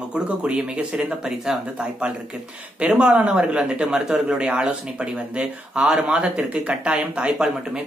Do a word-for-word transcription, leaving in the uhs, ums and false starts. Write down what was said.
கொடுக்கக்கூடிய மிக சிறந்த பரிசா வந்து தாய்ப்பால் இருக்கு. பெரும்பாலானவர்கள் வந்துட்டு மருத்துவர்களுடைய ஆலோசனைப்படி வந்து ஆறு மாதத்திற்கு கட்டாயம் தாய்ப்பால் மட்டுமே.